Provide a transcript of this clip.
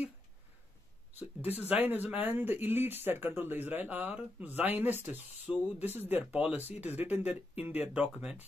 So this is Zionism, and the elites that control the Israel are Zionists. So this is their policy. It is written there in their documents.